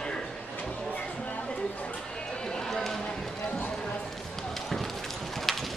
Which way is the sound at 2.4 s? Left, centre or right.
Centre.